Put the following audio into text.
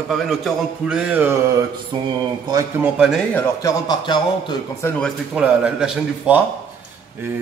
Préparer nos 40 poulets qui sont correctement panés. Alors 40 par 40, comme ça nous respectons la chaîne du froid. Et